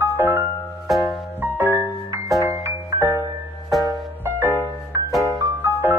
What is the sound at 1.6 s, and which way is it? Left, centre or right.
Music, right.